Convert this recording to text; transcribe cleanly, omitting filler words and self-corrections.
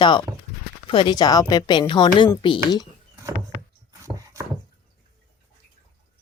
จ้า เพื่อตี้จะเอาไปเป๋นห่อนึ่งปี๋